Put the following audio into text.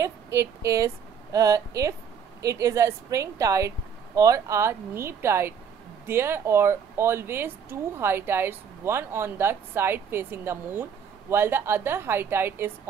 If it is a spring tide or a neap tide, there are always two high tides, one on the side facing the moon, while the other high tide is